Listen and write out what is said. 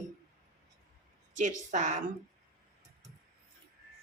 73